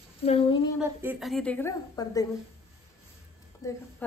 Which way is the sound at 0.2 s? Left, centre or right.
Centre.